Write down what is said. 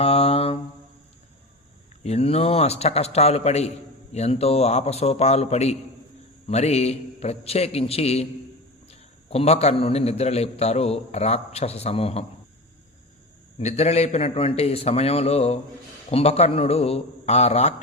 ఎన్నో అష్టకష్టాలు పడి, ఎంతో ఆపసోపాలు పడి మరి ప్రత్యేకించి కుంభకర్ణుడిని నిద్రలేపుతారు రాక్షస సమూహం. నిద్రలేపినటువంటి సమయంలో కుంభకర్ణుడు ఆ